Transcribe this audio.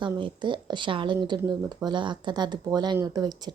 സമയത്ത് ഷാൾ ഇങ്ങോട്ട് ഇടുന്നത് പോലെ ആക്കത് അതുപോലെ അങ്ങോട്ട് വെച്ചിട്ട്.